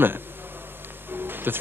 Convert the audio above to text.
The